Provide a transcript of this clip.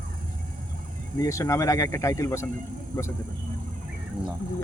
নিজস্ব নামের আগে একটা টাইটেল বসাতে পারে? না।